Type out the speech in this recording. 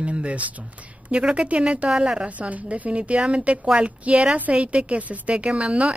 De esto? Yo creo que tiene toda la razón. Definitivamente cualquier aceite que se esté quemando.